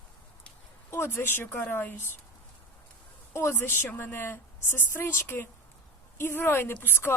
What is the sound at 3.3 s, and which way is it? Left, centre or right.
A woman's voice, left.